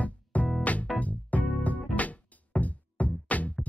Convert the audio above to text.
(no speech)